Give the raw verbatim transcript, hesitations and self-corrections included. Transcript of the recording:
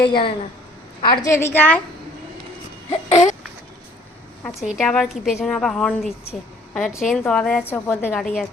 জানে না। আর যে এদিকে আয়। আচ্ছা, এটা আবার কি? পেছনে আবার হর্ন দিচ্ছে। আচ্ছা, ট্রেন তোলাতে যাচ্ছে, ওপর দিয়ে গাড়ি যাচ্ছে।